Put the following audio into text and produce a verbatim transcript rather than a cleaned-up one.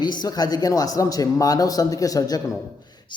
વિશ્વ ખાલી જગ્યાનો આશ્રમ છે, માનવ, સંત કે સર્જકનો?